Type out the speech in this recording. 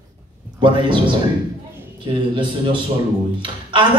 Bwana Yesu asifiwe. Que le Seigneur soit loué.